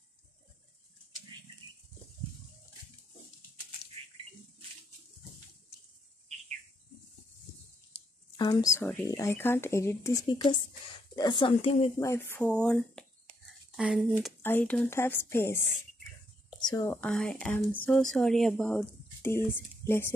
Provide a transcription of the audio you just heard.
I'm sorry, I can't edit this because there's something with my phone and I don't have space. So I am so sorry about these lessons.